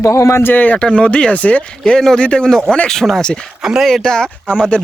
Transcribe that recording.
বহমান যে একটা নদী আছে, এই নদীতে কিন্তু অনেক সোনা আছে। আমরা এটা আমাদের।